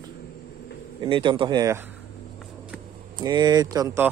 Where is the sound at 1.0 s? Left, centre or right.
Right.